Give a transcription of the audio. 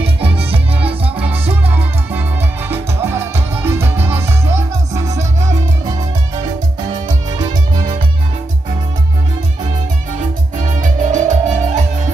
Que sigue la sabrosura. Va para toda mi gente gozona, sí señor.